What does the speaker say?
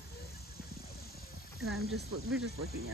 And we're just looking.